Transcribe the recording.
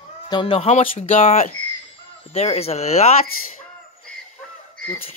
Don't know how much we got, but there is a lot. Looks like